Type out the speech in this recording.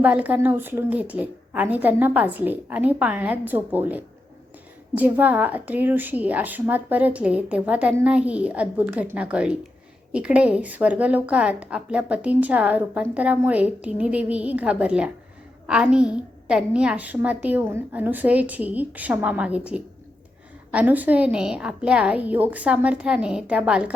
बालकांना उचलून घेतले आणि त्यांना पाजले आणि पाळण्यात झोपवले. जेव्हा अत्री ऋषी आश्रमात परतले तेव्हा त्यांना ही अद्भुत घटना कळली. इकडे स्वर्गलोकात आपल्या पतींच्या रूपांतरामुळे तिन्ही देवी घाबरल्या आणि त्यांनी आश्रमात येऊन अनुसयेची क्षमा मागितली. अनुसयेने आपल्या योग सामर्थ्याने त्या बालकांना.